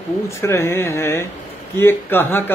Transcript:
पूछ रहे हैं कि ये कहाँ का।